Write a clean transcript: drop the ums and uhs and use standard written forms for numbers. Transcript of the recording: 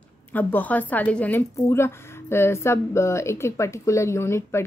अब बहुत सारे जने पूरा सब एक एक पर्टिकुलर यूनिट पढ़।